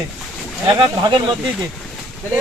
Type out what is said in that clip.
এক এক ভাগের মধ্যেই দে।